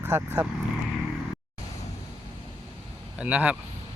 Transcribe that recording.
คักครับ เห็นนะครับ